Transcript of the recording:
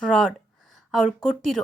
Fraud. ಅವಳು ಕೊಟ್ಟಿರೋ.